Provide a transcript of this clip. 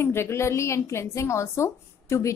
Regularly and cleansing also to be.